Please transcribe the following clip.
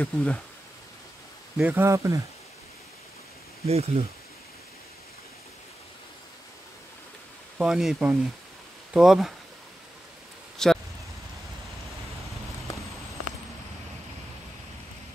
पूरा देखा आपने, देख लो पानी ही पानी। तो अब।